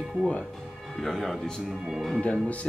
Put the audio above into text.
Figur. Ja, die sind hohl. Und dann muss